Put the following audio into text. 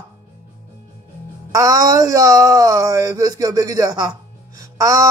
Alla,